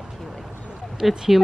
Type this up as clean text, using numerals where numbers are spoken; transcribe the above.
It's humid.